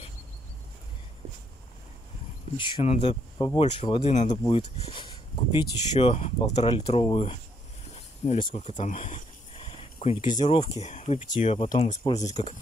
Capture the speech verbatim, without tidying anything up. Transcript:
Еще надо побольше воды, надо будет купить еще полтора литровую, ну или сколько там, какую-нибудь газировки, выпить ее, а потом использовать как.